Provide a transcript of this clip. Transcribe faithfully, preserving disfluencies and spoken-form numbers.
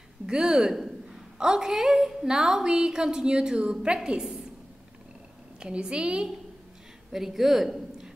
Good. Okay, now we continue to practice. Can you see? Very good.